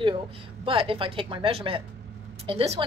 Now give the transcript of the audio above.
But if I take my measurement, and this one